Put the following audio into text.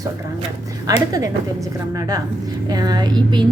சொல்கிறாங்க. அடுத்தது என்ன தெரிஞ்சுக்கிறோம்னாடா, இப்போ.